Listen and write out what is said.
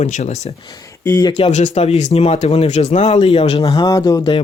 Кончилася. І як я вже став їх знімати, вони вже знали, я вже нагадував, де я.